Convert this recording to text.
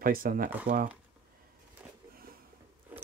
Place on that as well.